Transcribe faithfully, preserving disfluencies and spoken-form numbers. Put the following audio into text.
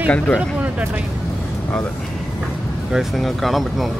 കണ്ടിട്ട് വരാം. അതെ ഗൈസ്, നിങ്ങൾക്ക് കാണാൻ പറ്റുന്നുണ്ട്.